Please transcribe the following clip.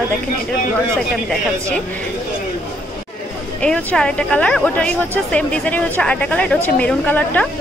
দেখেন, এটার ভিতর সাইডটা আমি দেখাচ্ছি। এই হচ্ছে আরেকটা কালার, ওটারই হচ্ছে সেম ডিজাইনের হচ্ছে আরেকটা কালার, এটা হচ্ছে মেরুন কালারটা।